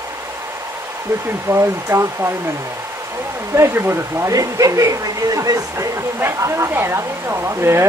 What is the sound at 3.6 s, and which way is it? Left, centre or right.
Speech, right.